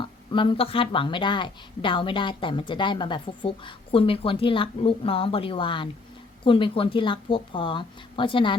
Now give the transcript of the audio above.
มันก็คาดหวังไม่ได้ เดาไม่ได้แต่มันจะได้มาแบบฟลุกๆ คุณเป็นคนที่รักลูกน้องบริวาร คุณเป็นคนที่รักพวกพ้อง เพราะฉะนั้น